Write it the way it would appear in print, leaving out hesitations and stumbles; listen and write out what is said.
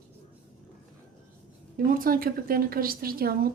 Yumurtanın köpüklerini karıştırırken